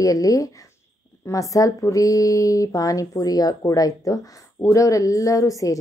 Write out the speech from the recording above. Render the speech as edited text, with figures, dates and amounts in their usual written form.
ಅಲ್ಲಿ ಮಸಾಲೆ ಪುರಿ, ಪಾನಿಪುರಿ ಕೂಡ ಇತ್ತು. ಊರವರೆಲ್ಲರೂ ಸೇರಿ.